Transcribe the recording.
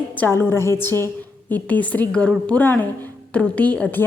ચાલુ રહે છે. ઇતિ શ્રી ગરુડ પુરાણે તૃતીય અધ્યાય.